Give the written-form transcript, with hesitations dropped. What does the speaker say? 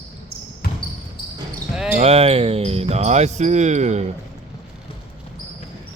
에이. 아이, nice.